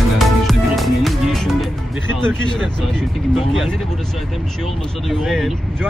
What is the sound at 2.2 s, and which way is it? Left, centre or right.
Vehicle, centre.